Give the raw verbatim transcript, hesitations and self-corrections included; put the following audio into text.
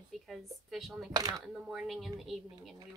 Because fish only come out in the morning and the evening, and we